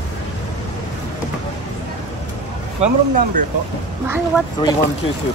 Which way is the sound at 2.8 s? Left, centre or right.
Right.